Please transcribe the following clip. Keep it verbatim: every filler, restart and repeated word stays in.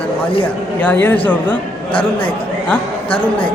ಅಳಿಯ. ಯಾ ಏನು ಹೆಸರು ಅವ್ರದ್ದು? ತರುಣ್ ನಾಯ್ಕ. ಹಾಂ. ತರುಣ್ ನಾಯ್ಕ.